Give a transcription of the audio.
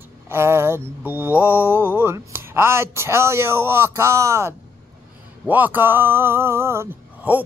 and blown. I tell you, walk on, walk on. Hope.